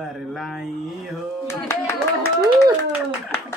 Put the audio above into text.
लाई हो।